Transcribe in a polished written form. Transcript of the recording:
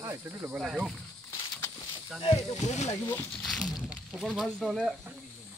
Etu bi lobo lage. Etu kuribo lagibo. Shukor bhal to hole.